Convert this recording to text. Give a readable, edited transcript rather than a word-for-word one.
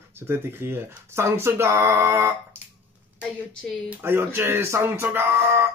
C'est peut-être écrit Sangsuga! Ayoche. Ayoche Sangsuga!